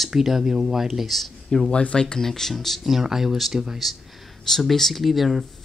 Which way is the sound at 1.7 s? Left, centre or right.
Left.